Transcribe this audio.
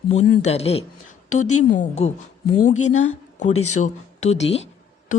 ಮುಂದಲೆ. ತುದಿ ಮೂಗು, ಮೂಗಿನ ಕುಡಿಸು ತುದಿ.